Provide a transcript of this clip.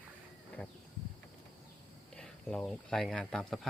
ครับ เรารายงานตามสภาพ